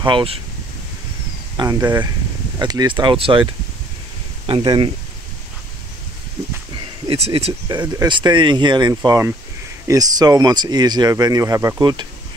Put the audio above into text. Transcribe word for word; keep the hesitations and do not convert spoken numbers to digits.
House and uh, at least outside, and then it's it's uh, staying here in farm is so much easier when you have a good.